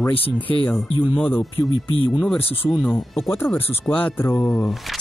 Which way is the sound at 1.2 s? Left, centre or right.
Left.